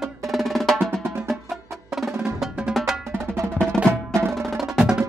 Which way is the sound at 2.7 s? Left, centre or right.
Centre.